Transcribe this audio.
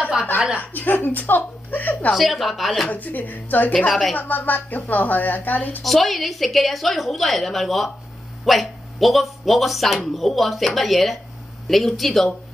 發板啦，洋葱、牛識得發板啦。再加明白未啲乜乜乜咁落去啊，加啲葱。所以你食嘅嘢，所以好多人就問我，喂，我個腎唔好喎，食乜嘢咧？你要知道。